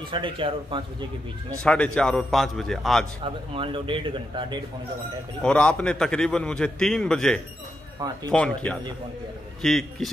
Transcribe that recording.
4:30 और 5 बजे के बीच में। 4:30 और 5 बजे आज। अब मान लो 1.5 घंटा, 1.5 पौने 2 घंटा करीब। और आपने तकरीबन मुझे 3 बजे हाँ, फोन किया था कि किसी।